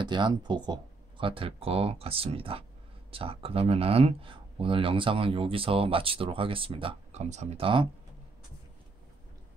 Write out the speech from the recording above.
대한 보고가 될 것 같습니다. 자, 그러면은 오늘 영상은 여기서 마치도록 하겠습니다. 감사합니다.